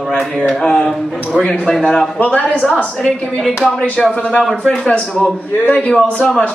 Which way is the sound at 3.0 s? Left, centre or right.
Centre.